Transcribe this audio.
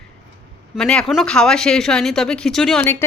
মানে এখনও খাওয়া শেষ হয়নি, তবে খিচুড়ি অনেকটা।